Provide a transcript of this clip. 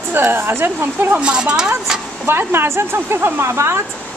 عجنهم كلهم مع بعض، وبعد ما عجنتهم كلهم مع بعض.